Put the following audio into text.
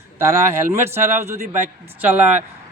তারা হেলমেট ছাড়াও যদি বাইক চালায়।